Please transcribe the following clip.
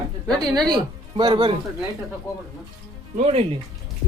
ನಡಿ ನಡಿ, ಬರ್ರಿ ಬರ್ರಿ. ನೋಡಿ ಇಲ್ಲಿ.